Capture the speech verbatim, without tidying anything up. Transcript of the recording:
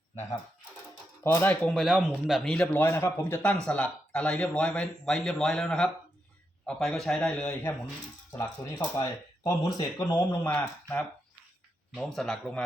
นะครับ พอได้กรงไปแล้วหมุนแบบนี้เรียบร้อยนะครับ ผมจะตั้งสลักอะไรเรียบร้อยไว้ไว้เรียบร้อยแล้วนะครับ เอาไปก็ใช้ได้เลยแค่หมุนสลักตัวนี้เข้าไป พอหมุนเสร็จก็โน้มลงมานะครับ โน้มสลักลงมา